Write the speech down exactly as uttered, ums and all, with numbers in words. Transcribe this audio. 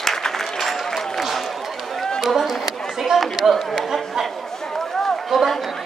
ごばんセカンド中田、ごばん。